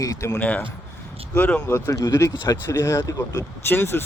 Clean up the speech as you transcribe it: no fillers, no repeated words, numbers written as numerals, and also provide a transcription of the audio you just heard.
때문에 그런 것들 유도리 있게 잘 처리해야 되고, 또 진술.